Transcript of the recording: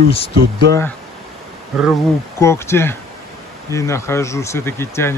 Туда, рву когти и нахожу, все-таки тянет.